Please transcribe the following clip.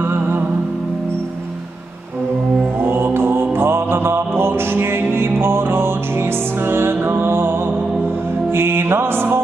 Oto Panna pocznie i porodzi syna i nazwą.